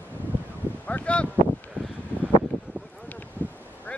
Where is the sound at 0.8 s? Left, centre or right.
Centre.